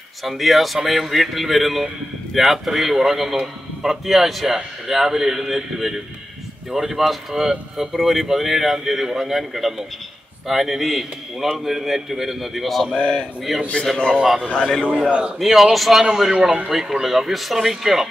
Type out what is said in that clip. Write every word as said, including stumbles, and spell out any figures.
സന്ധ്യാസമയം വീട്ടിൽ വരുന്നു, രാത്രിയിൽ ഉറങ്ങുന്നു, പ്രത്യാശ രാവിലെ എഴുന്നേറ്റ് വരും. ജോർജ് പാസ്റ്റർ ഫെബ്രുവരി പതിനേഴാം തീയതി ഉറങ്ങാൻ കിടന്നു. താൻ ഇനി ഉണർന്നെഴുന്നേറ്റ് വരുന്ന ദിവസം ഉയർപ്പിന്റെ പ്രഭാതം. നീ അവസാനം വരുവോളം പോയിക്കൊള്ളുക, വിശ്രമിക്കണം.